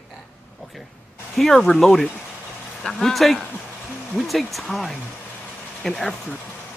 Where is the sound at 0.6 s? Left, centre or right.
Centre.